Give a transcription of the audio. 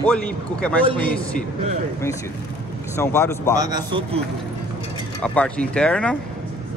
Olímpico, que é mais conhecido. Que são vários bagos. Bagaçou tudo. A parte interna.